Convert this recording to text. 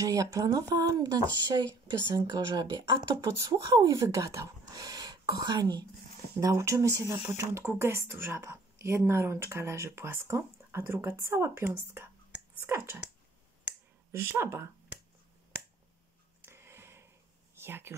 Że ja planowałam na dzisiaj piosenkę o żabie, a to podsłuchał i wygadał. Kochani, nauczymy się na początku gestu żaba. Jedna rączka leży płasko, a druga cała piąstka skacze. Żaba. Jak już